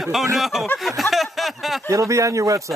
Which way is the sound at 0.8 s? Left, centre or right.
Centre.